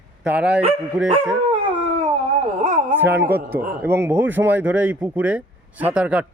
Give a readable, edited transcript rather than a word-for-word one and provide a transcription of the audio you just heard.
তারা এই পুকুরে এসে স্নান করতো এবং বহু সময় ধরে এই পুকুরে সাঁতার কাটত।